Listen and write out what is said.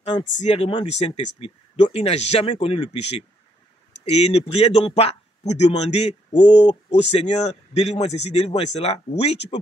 entièrement du Saint-Esprit. Donc, il n'a jamais connu le péché. Et il ne priait donc pas pour demander, oh, Seigneur, délivre-moi ceci, délivre-moi cela. Oui, tu peux.